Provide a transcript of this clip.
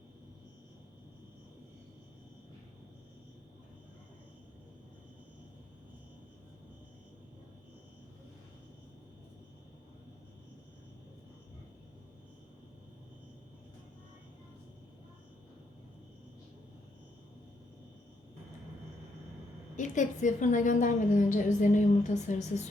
İlk tepsiyi fırına göndermeden önce üzerine yumurta sarısı.